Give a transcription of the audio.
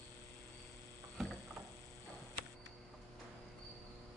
(no speech)